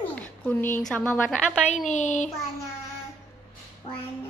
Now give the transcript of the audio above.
Kuning sama warna apa ini? Warna.